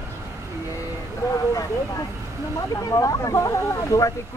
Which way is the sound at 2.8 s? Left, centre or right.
Left.